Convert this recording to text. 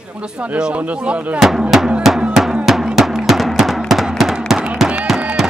On dostal do Jo, on dostal do.